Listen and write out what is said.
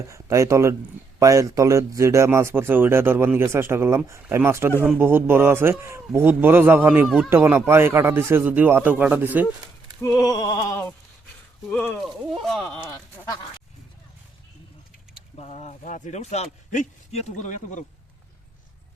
তাই তলের পায়ের তলের যেটা মাছ পড়ছে ওইটা ধরবার নিয়ে চেষ্টা করলাম। তাই মাছটা দেখুন বহুত বড় আছে, বহুত বড় জাফানি, বুটটা বানা পায়ে কাটা দিছে, যদিও হাতেও কাটা দিছে। বাবা, যেটা উঠছাল, এই এত বড়, এত বড়।